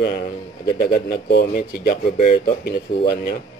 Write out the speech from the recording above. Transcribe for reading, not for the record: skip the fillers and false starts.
Agad-agad nag-comment si Jak Roberto, pinusuan niya.